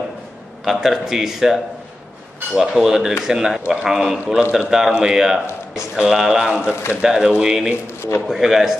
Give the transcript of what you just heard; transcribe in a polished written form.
Khatartiisa waa ka wada dherigsannahay. Waxaan kula dardaarmayaa istallaalaan dadka da'da weyni waa ku xigaa.